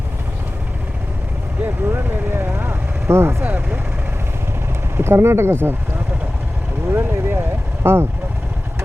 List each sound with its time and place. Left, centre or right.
1.6 s speech: right
4.9 s speech: right
6.8 s vehicle: right
7.8 s speech: right